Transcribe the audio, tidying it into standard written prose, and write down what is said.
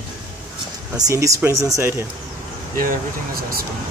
I seen these springs inside here. Yeah, everything is a spring.